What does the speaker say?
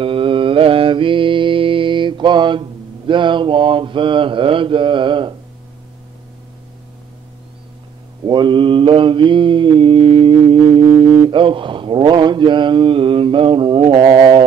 والذي قدر فهدى والذي أخرج المرعى.